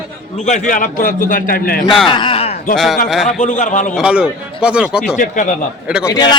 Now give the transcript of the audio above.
লুকাইছি আলাপ করার তো তার টাইম নাই। না। দর্শক খারাপ বলুক আর ভালো বলুক। ভালো। কত কত? স্টেট কাটা না। এটা কত?